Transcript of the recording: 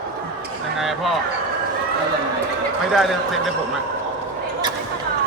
ยังไงพ่อ ไม่ได้เรื่องเซ็นเลยผมอะ